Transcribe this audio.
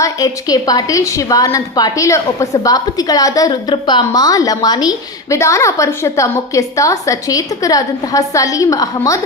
HK Patil, Shivanand Patil, ಉಪಸಭಾಪತಿಗಳಾದ Rudrappa ಮಾ ಲಮಾನಿ, ವಿಧಾನ ಪರಿಷತ್ ಮುಖ್ಯಸ್ಥ ಸಚೇತಕರಾದಂತಹ ಸಲೀಂ ಅಹಮದ್.